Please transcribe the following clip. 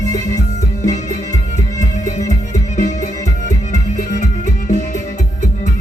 (no speech)